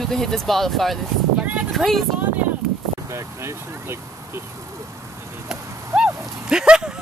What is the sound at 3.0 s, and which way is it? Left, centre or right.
Speech, right.